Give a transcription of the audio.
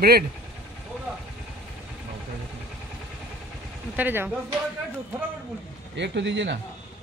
Bread. उतर जाओ। एक तो दीजिए ना।